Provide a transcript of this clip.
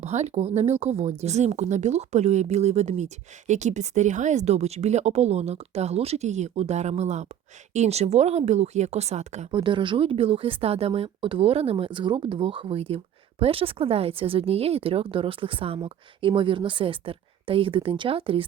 Гальку на мілководді. Взимку на білух полює білий ведмідь, який підстерігає здобич біля ополонок та глушить її ударами лап. Іншим ворогом білух є косатка. Подорожують білухи стадами, утвореними з груп двох видів. Перша складається з однієї трьох дорослих самок, ймовірно, сестер, та їх дитинчат.